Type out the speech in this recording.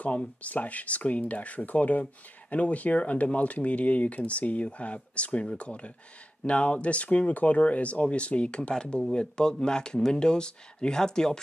com/screen-recorder. And over here under multimedia, you can see you have screen recorder. Now, this screen recorder is obviously compatible with both Mac and Windows, and you have the